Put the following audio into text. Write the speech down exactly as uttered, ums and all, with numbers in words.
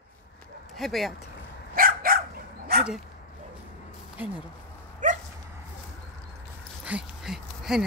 Hai, băiat! Haide! Hai, Nero! Hai, hai, hai, Nero!